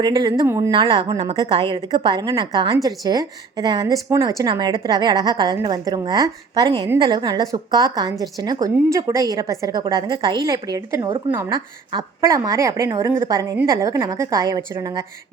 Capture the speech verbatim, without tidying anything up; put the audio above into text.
ரெண்டுலேருந்து மூணு நாள் ஆகும் நமக்கு காயறதுக்கு. பாருங்கள், நான் காஞ்சிருச்சு. இதை வந்து ஸ்பூனை வச்சு நம்ம எடுத்துட்டாவே அழகாக கலந்து வந்துருங்க. பாருங்கள், எந்த அளவுக்கு நல்லா சுக்காக காஞ்சிருச்சுன்னு. கொஞ்சம் கூட ஈரப்பசை இருக்கக்கூடாதுங்க. கையில் இப்படி எடுத்து நொறுக்கணும்னா அப்பளம் மாதிரி அப்படியே நொறுங்குது பாருங்கள். இந்த அளவுக்கு நமக்கு காய வச்சிடணுங்க.